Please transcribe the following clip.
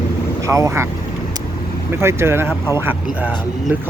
เพลาหัก ไม่ค่อยเจอนะครับเพลาหักลึก